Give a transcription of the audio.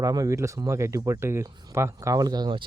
விடாமல் வீட்டில் சும்மா கட்டி போட்டு காவலுக்காக வச்சு.